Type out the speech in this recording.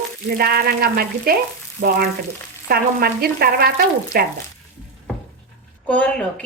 నిదానంగా మగ్గితే బాగుంటుంది. సగం మగ్గిన తర్వాత ఉప్పేద్దాం. కూరలోకి.